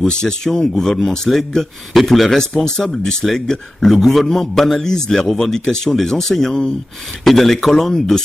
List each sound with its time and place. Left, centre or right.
0.0 s a man's voice: centre